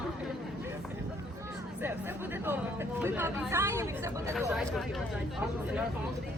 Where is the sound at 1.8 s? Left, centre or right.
Centre.